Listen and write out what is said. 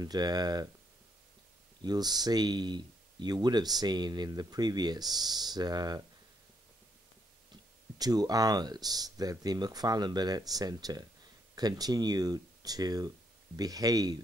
And you'll see, you would have seen in the previous 2 hours that the Macfarlane Burnet Centre continued to behave.